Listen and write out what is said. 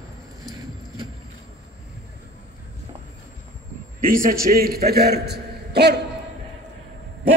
Díszegység, fegyvert, kar!